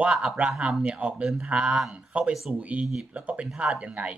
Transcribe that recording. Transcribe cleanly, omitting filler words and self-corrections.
ว่าอับราฮัมเนี่ยออกเดินทางเข้าไปสู่อียิปต์แล้วก็เป็นทาสยังไง